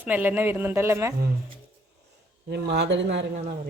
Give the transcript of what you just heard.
Smell തന്നെ വരുന്നുണ്ടല്ലേ may? ഇനി മാതളി നാരങ്ങ എന്നാ പറയുക.